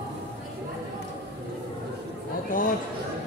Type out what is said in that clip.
Otoč.